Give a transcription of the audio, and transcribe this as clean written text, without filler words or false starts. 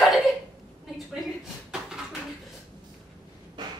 काटेंगे, नहीं छोड़ेंगे।